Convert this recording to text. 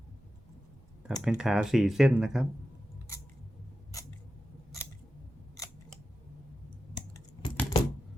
ถักเป็นขา4เส้นนะครับ